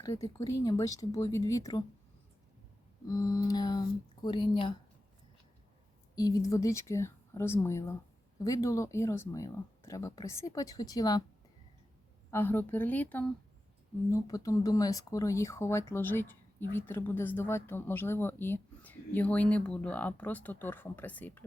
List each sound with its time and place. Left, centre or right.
0.0 s speech: centre
0.3 s speech: left
0.6 s speech: centre
3.1 s speech: centre
6.1 s speech: centre
12.3 s speech: centre